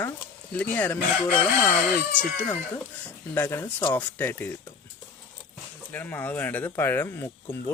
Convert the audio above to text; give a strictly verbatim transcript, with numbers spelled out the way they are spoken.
ഇല്ലെങ്കിൽ അരമണിക്കൂറോളം മാവ് വെച്ചിട്ട് നമുക്ക് ഉണ്ടാക്കണമെങ്കിൽ സോഫ്റ്റായിട്ട് കിട്ടും. മനസ്സിലാണ് മാവ് വേണ്ടത്. പഴം മുക്കുമ്പോൾ.